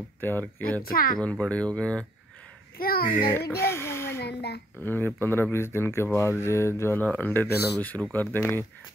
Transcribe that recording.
तैयार किया है, तकरीबन बड़े हो गए हैं। ये 15-20 दिन के बाद ये जो है ना अंडे देना भी शुरू कर देंगी।